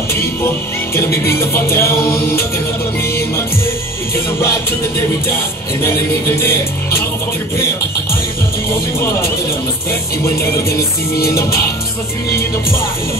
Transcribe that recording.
People gonna be beat the fuck down. Looking up at me and my clique. We gonna ride till the day we die, and that ain't even it. I'm a fucking pimp. I am not the only one. That I'm respect. You ain't never gonna see me in the box. Never see me in the box. In the